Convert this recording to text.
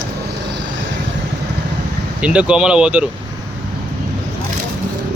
తింటే కోమల పోతారు.